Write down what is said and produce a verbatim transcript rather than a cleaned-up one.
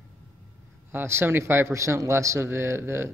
uh, seventy-five percent less of the, the,